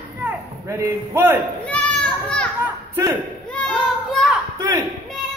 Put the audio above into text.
Ready? 1, 2, 3.